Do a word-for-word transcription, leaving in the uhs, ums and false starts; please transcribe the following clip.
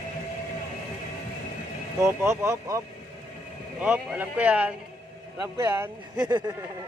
Op, op, op, op. Op, alam ko yan. Alam ko yan.